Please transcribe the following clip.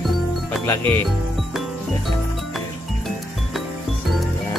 Paglaki. So, yan.